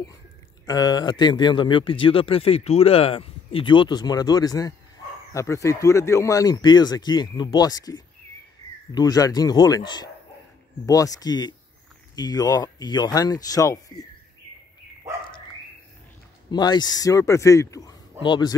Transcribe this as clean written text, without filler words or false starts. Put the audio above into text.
Atendendo a meu pedido, a prefeitura e de outros moradores, né? A prefeitura deu uma limpeza aqui no bosque do Jardim Roland, bosque Johann Schauf. Mas, senhor prefeito, nobres